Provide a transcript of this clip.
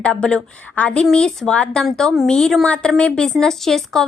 డబ్బులు. అది మీ స్వార్థంతో మీరు మాత్రమే బిజినెస్ చేసుకోవాలి.